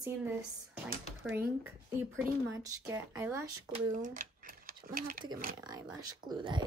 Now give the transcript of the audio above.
Seen this like prank, you pretty much get eyelash glue. I'm gonna have to get my eyelash glue that